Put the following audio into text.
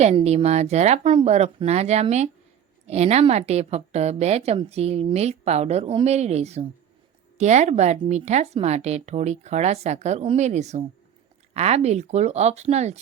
કેન્ડીમાં જરા પણ બરફ ના જામે એના માટે ફક્ત 2 ચમચી મિલ્ક પાવડર ઉમેરી દઈશું. ત્યારબાદ મીઠાશ માટે થોડી ખડા સાકર ઉમેરીશું. આ બિલકુલ ઓપ્શનલ છે.